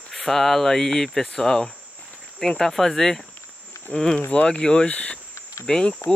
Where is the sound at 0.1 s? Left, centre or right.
Centre.